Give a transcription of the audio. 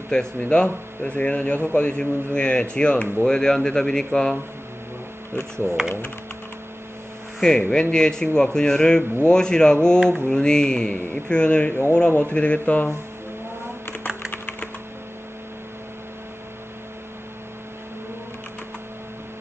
했습니다. 그래서 얘는 여섯 가지 질문 중에 지연, 뭐에 대한 대답이니까? 그렇죠. 오케이. 웬디의 친구가 그녀를 무엇이라고 부르니? 이 표현을 영어로 하면 어떻게 되겠다?